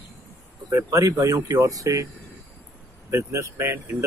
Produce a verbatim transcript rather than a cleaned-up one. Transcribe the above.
व्यापारी भाइयों की ओर से, बिजनेसमैन।